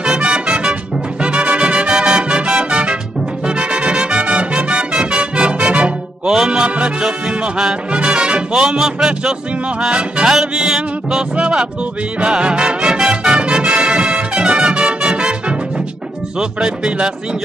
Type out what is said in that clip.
Como afrecho sin mojar, como afrecho sin mojar, al viento se va tu vida. Sufre y pila sin.